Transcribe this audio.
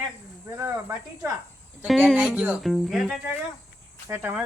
પેલો બાટી ચો. એ તો ઘેર નાઈ ગયો. ઘેર જતો રહ્યો? તો તમારે.